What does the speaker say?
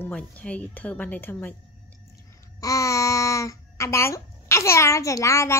ម៉េចហើយធ្វើបានន័យថាម៉េច? អឺអាដឹងអាសាឡា។